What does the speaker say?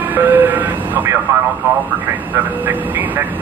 This will be a final call for train 716. Next.